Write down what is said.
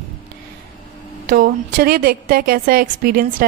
तो चलिए देखते हैं कैसा एक्सपीरियंस।